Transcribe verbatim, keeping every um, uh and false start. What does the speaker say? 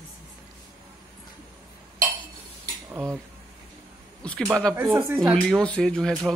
और उसके बाद आपको उंगलियों से जो है थोड़ा।